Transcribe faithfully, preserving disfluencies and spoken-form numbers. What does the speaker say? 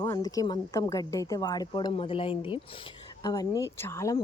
అందుకే మొత్తం గడ్డి అయితే వాడిపోవడం మొదలైంది. అవన్నీ చాలా.